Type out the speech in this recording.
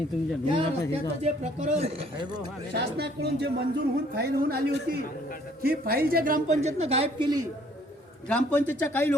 त्या रस्त्याचं जे प्रकरण शासनाकडून जे मंजूर होऊन फाईल होऊन आली होती, ही फाईल जे ग्रामपंचायतनं गायब केली, ग्रामपंचायतच्या काही.